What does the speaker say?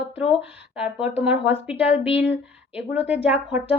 তারপর তোমার হসপিটাল বিল, এগুলোতে যা খরচা।